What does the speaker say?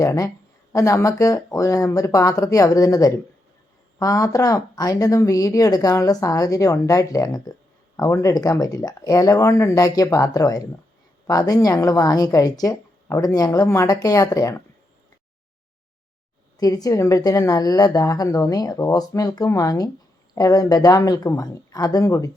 ആണ്. അത് നമുക്ക് ഒരു പാത്രത്തിൽ അവർ തന്നെ തരും. പാത്രം അതിന്റെ ഒന്നും വീഡിയോ എടുക്കാനുള്ള സാഹചര്യം ഉണ്ടായിട്ടില്ല ഞങ്ങൾക്ക്, അതുകൊണ്ട് എടുക്കാൻ പറ്റില്ല. ഇല കൊണ്ടുണ്ടാക്കിയ പാത്രമായിരുന്നു. അപ്പം അതും ഞങ്ങൾ വാങ്ങി കഴിച്ച് അവിടുന്ന് ഞങ്ങൾ മടക്കയാത്രയാണ്. തിരിച്ച് വരുമ്പോഴത്തേനും നല്ല ദാഹം തോന്നി. റോസ് മിൽക്കും വാങ്ങി, ബദാം മിൽക്കും വാങ്ങി, അതും കുടിച്ചു.